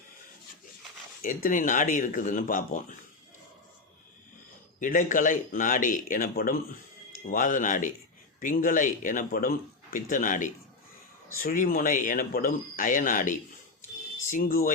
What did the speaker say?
எத்தனை நாடி இருக்குதுன்னு பார்ப்போம். இடைக்கலை நாடி எனப்படும் வாத நாடி, பிங்கலை எனப்படும் பித்த நாடி, சுழிமுனை எனப்படும் அயநாடி, சிங்குவை.